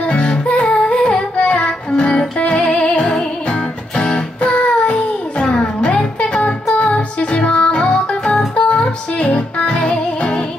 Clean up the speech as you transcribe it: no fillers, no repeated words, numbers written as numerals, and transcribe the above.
더 이상 뱉을 것도 없이 집어먹을 것도 없이.